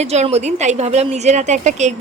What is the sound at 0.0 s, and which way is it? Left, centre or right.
Speech, right.